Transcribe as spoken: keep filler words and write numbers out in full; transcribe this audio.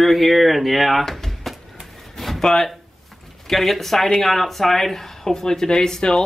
Through here, and yeah. But gotta get the siding on outside, hopefully today still.